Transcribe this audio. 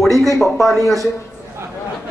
થોડી કઈ પપ્પાની હશે?